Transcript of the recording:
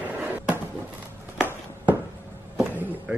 Okay.